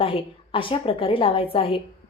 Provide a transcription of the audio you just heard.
आहे. अशा प्रकारे लावायचं आहे.